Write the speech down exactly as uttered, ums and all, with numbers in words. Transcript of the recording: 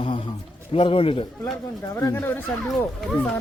ആ ആ പിള്ളേർക്ക് വേണ്ടിയിട്ട്. പിള്ളേർക്ക് വേണ്ടിയിട്ട്. അവരങ്ങനെ ഒരു ശല്യമോ ഒരു സാധനം.